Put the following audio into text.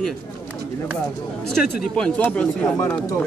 Here? Straight to the point. What brought you here?